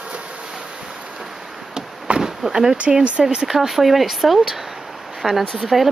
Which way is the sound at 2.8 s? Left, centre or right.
Right.